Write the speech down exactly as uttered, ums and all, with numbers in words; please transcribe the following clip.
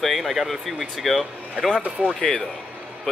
Thing. I got it a few weeks ago. I don't have the four K though.